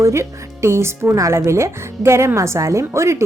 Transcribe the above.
1 teaspoon അളവിൽ ഗരം മസാലയും 1